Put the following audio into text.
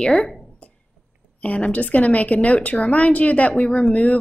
Here. And I'm just going to make a note to remind you that we remove